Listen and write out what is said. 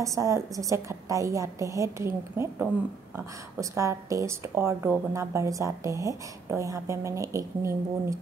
सा जैसे खट्टाई आते हैं ड्रिंक में तो उसका टेस्ट और दोगुना बढ़ जाते हैं। तो यहाँ पे मैंने एक नींबू।